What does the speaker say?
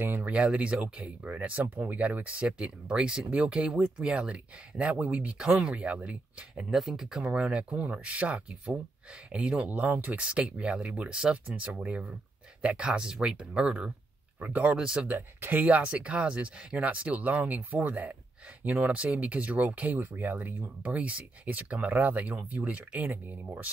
Reality's okay, bro. And at some point, we got to accept it, embrace it, and be okay with reality. And that way we become reality, and nothing could come around that corner and shock you, fool. And you don't long to escape reality with a substance or whatever that causes rape and murder. Regardless of the chaos it causes, you're not still longing for that. You know what I'm saying? Because you're okay with reality. You embrace it. It's your camarada. You don't view it as your enemy anymore.